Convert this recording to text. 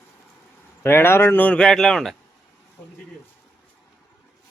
రేడావరం నూనె ప్యాకెట్లో ఉండే.